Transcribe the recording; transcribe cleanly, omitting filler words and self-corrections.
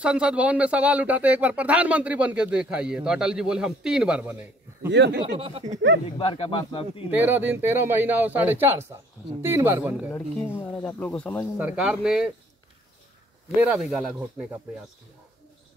संसद भवन में सवाल उठाते, एक बार प्रधानमंत्री बन के दिखाइए, तो अटल जी बोले हम 3 बार बने। एक बार का बात 13 दिन 13 महीना और 4.5 साल, 3 बार बन गए। लड़की महाराज आप लोगों को समझ। सरकार ने मेरा भी गला घोटने का प्रयास किया।